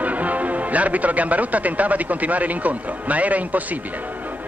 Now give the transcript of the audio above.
L'arbitro Gambarotta tentava di continuare l'incontro, ma era impossibile.